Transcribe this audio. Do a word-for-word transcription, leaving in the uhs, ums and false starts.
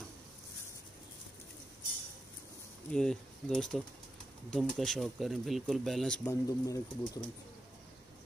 ये दोस्तों दुम का शौक करें, बिल्कुल बैलेंस बंद दुम मेरे कबूतरों की।